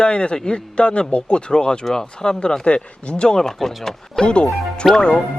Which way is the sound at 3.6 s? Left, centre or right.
Centre.